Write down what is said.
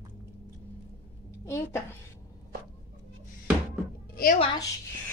Então, eu acho.